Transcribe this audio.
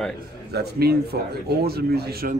That means for all the musicians.